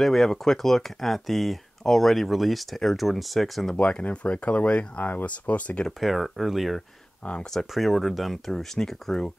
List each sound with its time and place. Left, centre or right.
0.0 s speech: centre
3.7 s speech: left
4.9 s speech: left
5.2 s speech: left
5.9 s speech: centre